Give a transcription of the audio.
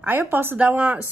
Aí eu posso dar uma...